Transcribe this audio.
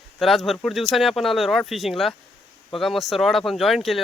तर आज भरपूर दिवसांनी आपण आलो रॉड फिशिंगला. बघा, मस्त रॉड आपण जॉईन केलेला.